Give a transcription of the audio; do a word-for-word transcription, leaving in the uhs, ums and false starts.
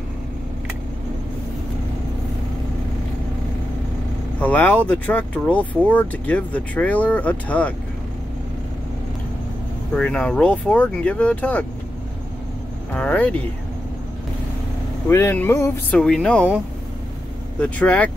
Allow the truck to roll forward to give the trailer a tug. We're gonna roll forward and give it a tug. Alrighty. We didn't move, so we know the track